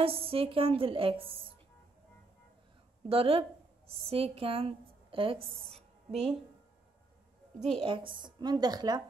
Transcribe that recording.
Secant ال x ضرب secant x ب dx من دخله.